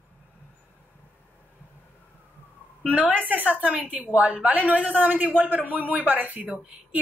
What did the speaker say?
No es exactamente igual, ¿vale? No es exactamente igual, pero muy, muy parecido. Y